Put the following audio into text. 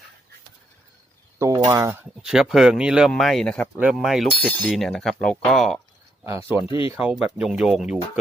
ตัวเชื้อเพลิงนี่เริ่มไหม้นะครับ เริ่มไหม้ลุกติดดีเนี่ยนะครับ เราก็ ส่วนที่เขาแบบโยงๆอยู่